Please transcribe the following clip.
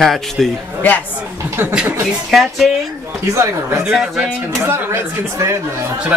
Catch the... Yes. He's catching. He's not even a Redskins. He's not a Redskins fan, though. Should